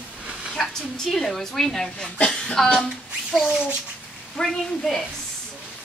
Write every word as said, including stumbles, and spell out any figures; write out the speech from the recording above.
Captain Tilo, as we know him, um, for bringing this.